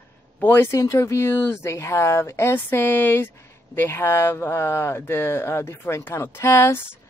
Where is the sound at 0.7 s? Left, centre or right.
Left.